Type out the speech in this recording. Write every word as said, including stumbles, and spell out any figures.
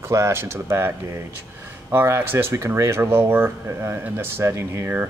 Clash into the back gauge. Our axis, we can raise or lower uh, in this setting here.